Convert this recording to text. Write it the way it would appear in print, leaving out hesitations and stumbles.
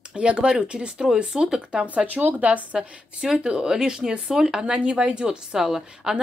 Я говорю, через трое суток там сочок дастся, все это лишняя соль, она не войдет в сало. Она